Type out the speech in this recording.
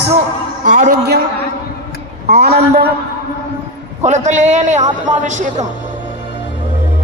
ఆరోగ్యం, ఆనందం, కొలతలేని ఆత్మాభిషేకం.